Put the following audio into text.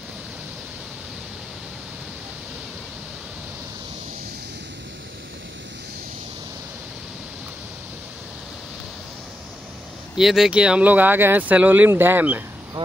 ये देखिए हम लोग आ गए हैं सेलोलिम डैम।